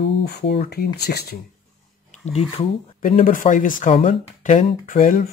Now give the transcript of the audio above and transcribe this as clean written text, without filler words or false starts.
2, 14, 16. D2, pin number 5 is common, 10, 12,